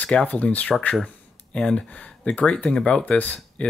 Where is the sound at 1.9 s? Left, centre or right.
Left.